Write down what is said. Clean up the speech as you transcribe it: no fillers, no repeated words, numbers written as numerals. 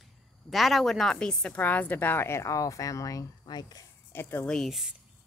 That I would not be surprised about at all, family. Like, at the least.